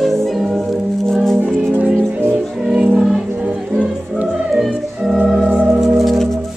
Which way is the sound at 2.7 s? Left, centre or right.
Right.